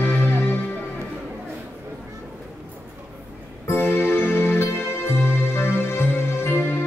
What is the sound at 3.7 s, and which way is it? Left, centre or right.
Music, left.